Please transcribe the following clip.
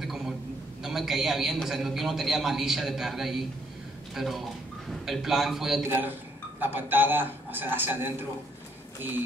Como no me caía bien, o sea, no, yo no tenía malicia de pegarle allí, pero el plan fue de tirar la patada, o sea, hacia adentro y.